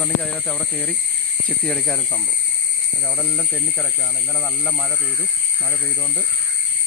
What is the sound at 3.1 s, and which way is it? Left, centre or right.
Speech, centre.